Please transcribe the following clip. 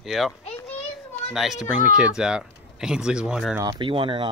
Yep. It's nice to bring the kids out. Ainsley's wandering off. Are you wandering off?